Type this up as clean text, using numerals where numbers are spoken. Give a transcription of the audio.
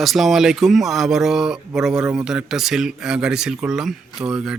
আসসালামু আলাইকুম। আবারও বড় বড় মতন একটা গাড়ি সেল করলাম। তো ওই গাড়ি।